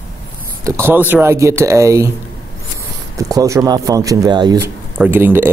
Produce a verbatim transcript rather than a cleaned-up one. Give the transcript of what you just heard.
The closer I get to A, the closer my function values are getting to